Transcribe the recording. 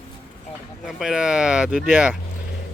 Sampai dah, tu dia.